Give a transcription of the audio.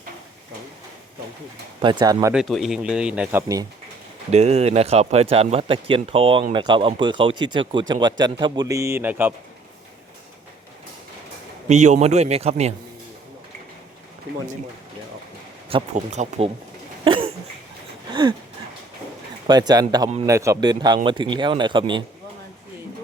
2 ทุ่ม พระอาจารย์มาด้วยตัวเองเลยนะครับนี่ เด้อนะครับ พระอาจารย์วัดตะเคียนทองนะครับอำเภอเขาคิชฌกูฏจังหวัดจันทบุรีนะครับ มีโยมมาด้วยไหมครับเนี่ย นิมนต์นิมนต์เดี๋ยวออก ครับผมครับผม พระอาจารย์ดำนะครับ เดินทางมาถึงแล้วนะครับนี่ ประมาณ4